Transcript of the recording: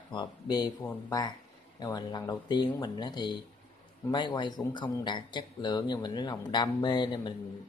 Hộp Bphone 3. Nhưng mà lần đầu tiên của mình thì máy quay cũng không đạt chất lượng, nhưng mình lòng đam mê nên mình.